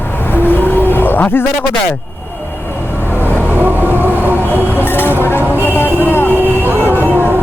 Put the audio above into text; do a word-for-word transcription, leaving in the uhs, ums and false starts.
আশিস দাদা কোথায়?